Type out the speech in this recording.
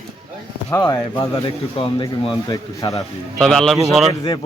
হয়, বাজার একটু কম দেখি মন তো একটু খারাপই। তবে আল্লাহর উপর ভরসা। যে।